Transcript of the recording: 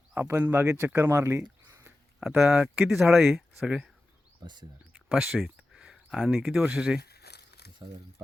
आपण बागेत चक्कर मारली. आता किती झाडं आहे सगळे? 500 झाडं. 500 आहेत. आणि किती वर्षाचे? साधारण.